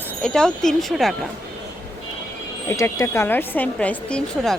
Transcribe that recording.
এটাও 300 টাকা। এটা একটা colour, same price 300 টাকা।